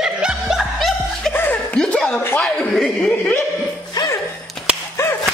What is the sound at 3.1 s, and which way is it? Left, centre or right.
Chuckle, left.